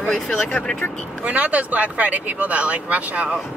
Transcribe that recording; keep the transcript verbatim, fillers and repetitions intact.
We feel like having a turkey. We're not those Black Friday people that like rush out.